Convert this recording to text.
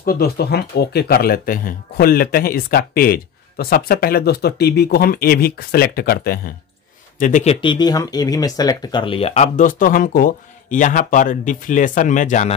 इसको दोस्तों हम ओके कर लेते हैं, खोल लेते हैं इसका पेज। तो सबसे पहले दोस्तों टीवी को हम एवी सेलेक्ट करते हैं। ये देखिए टीवी हम एवी में सेलेक्ट कर लिया। अब दोस्तों हमको यहाँ पर डिफ्लेशन में जाना।